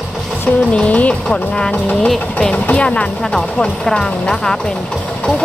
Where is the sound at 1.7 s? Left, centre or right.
Left.